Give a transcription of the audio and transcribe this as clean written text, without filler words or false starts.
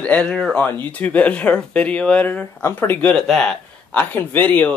Editor on YouTube editor, video editor. I'm pretty good at that. I can video